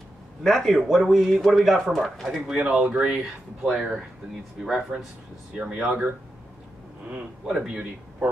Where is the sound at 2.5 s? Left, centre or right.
Centre.